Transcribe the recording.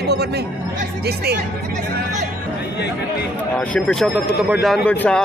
Justin. Siyempre shoutout po to Board Board sa